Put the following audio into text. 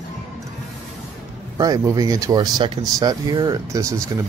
All right, moving into our second set here. This is going to